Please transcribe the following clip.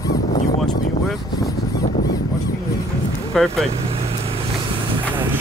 You watch me whip. Watch me. Perfect.